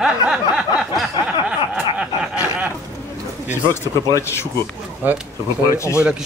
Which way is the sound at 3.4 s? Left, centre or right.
Left.